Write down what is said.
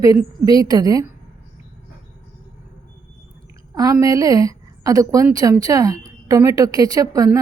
ಬೇಯ್ತದೆ. ಆಮೇಲೆ ಅದಕ್ಕೆ 1 ಚಮಚ ಟೊಮೆಟೊ ಕೆಚಪ್ಪನ್ನು.